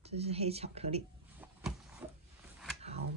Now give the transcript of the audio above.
这是黑巧克力。好，我